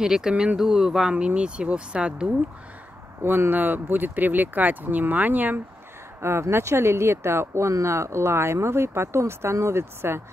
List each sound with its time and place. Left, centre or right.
0.0 s speech: centre
3.3 s speech: right
6.2 s speech: right